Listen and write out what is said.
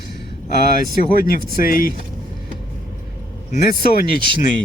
А сьогодні в цей несонячний.